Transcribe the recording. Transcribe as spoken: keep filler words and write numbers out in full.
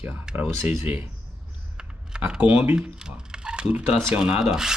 Aqui, ó, pra vocês verem. A Kombi, ó, tudo tracionado, ó.